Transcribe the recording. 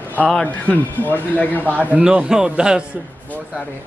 8 और भी लगे बाहर, 9 10 बहुत सारे।